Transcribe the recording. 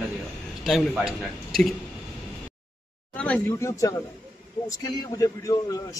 लगेगा। टाइम लगेगा, ठीक है ना। यूट्यूब चैनल है तो उसके लिए मुझे वीडियो।